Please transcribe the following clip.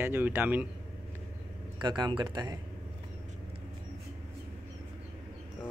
है जो विटामिन का काम करता है।